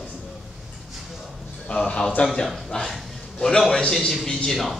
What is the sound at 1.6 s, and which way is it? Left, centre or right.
A man's voice, left.